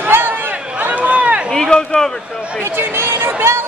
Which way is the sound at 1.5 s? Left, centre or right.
Centre.